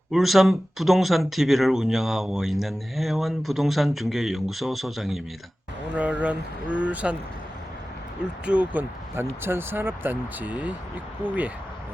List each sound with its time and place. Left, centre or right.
0.1 s speech: centre
5.9 s speech: right
8.4 s speech: right
8.8 s speech: right